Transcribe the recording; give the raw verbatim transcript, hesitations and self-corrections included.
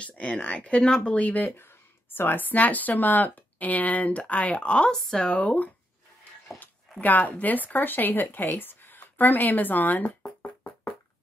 And I could not believe it. So I snatched them up, and I also got this crochet hook case from Amazon.